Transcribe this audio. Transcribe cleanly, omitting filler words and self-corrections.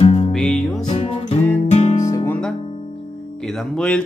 Bellos momentos. Segunda. Que dan vuelta.